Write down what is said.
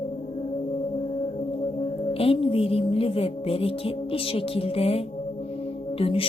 En verimli ve bereketli şekilde.